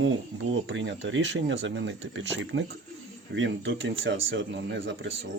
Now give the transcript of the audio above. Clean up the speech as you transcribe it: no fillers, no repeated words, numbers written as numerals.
Було прийнято рішення замінити підшипник. Він до кінця все одно не запресований.